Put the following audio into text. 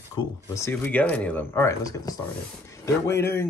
Cool. Let's see if we get any of them. All right, let's get this started. They're waiting.